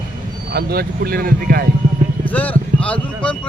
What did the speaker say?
आंदोलनाची पुढील रणनीती काय आहे? जर अजून पण.